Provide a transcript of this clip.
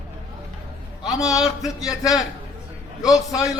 Ama artık yeter. Yok sayılan.